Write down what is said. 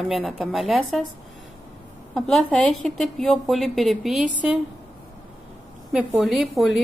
Τα μαλλιά σας. Απλά θα έχετε πιο πολύ περιποίηση με πολύ πολύ.